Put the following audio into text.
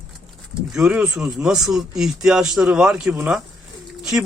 Görüyorsunuz nasıl ihtiyaçları var ki buna. Ki